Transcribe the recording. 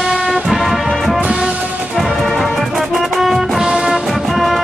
(no speech)